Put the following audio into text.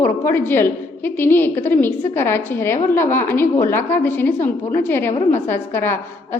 कोरफड जेल हे तिन्ही एकत्र मिक्स करा, चेहऱ्यावर लावा आणि गोलाकार दिशेने संपूर्ण चेहऱ्यावर मसाज करा.